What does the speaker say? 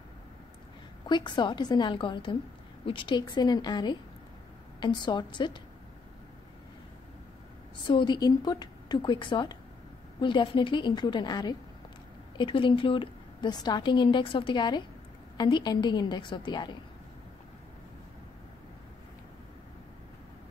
Quicksort is an algorithm which takes in an array and sorts it. So the input to quicksort will definitely include an array. It will include the starting index of the array and the ending index of the array.